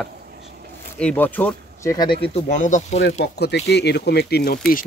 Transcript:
এই বছর সেখানে কিন্তু বন দপ্তরের পক্ষ থেকে এরকম একটি নোটিশ।